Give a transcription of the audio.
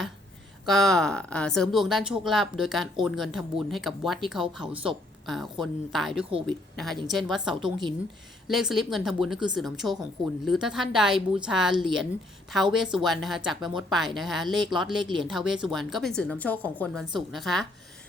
ก็ เสริมดวงด้านโชคลาภโดยการโอนเงินทำบุญให้กับวัดที่เขาเผาศพคนตายด้วยโควิดนะคะอย่างเช่นวัดเสาธงหินเลขสลิปเงินทำบุญนั่นคือสื่อนำโชคของคุณ หรือถ้าท่านใดบูชาเหรียญท้าวเวสสุวรรณนะคะจากแม่มดไปนะคะเลขล็อตเลขเหรียญท้าวเวสสุวรรณก็เป็นสื่อนำโชคของคนวันศุกร์นะคะ